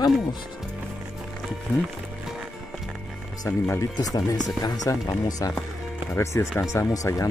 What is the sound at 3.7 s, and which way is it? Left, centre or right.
Speech, left.